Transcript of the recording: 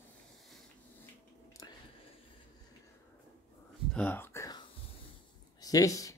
Так. Здесь.